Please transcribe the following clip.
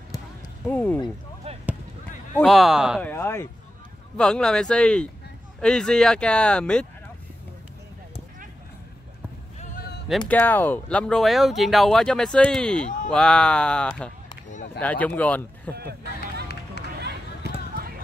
Ui, wow. Trời ơi. Vẫn là Messi. Easy AK mid. Ném cao, Lâm Rô Éo chuyền đầu qua cho Messi. Wow. Đã trúng gôn.